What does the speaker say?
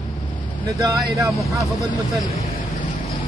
نداء إلى محافظ المثنى.